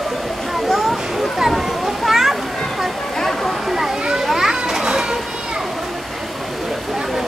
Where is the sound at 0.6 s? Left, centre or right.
Centre.